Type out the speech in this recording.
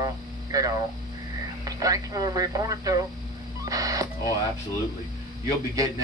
You know. Thanks for the report, though. Oh, absolutely. You'll be getting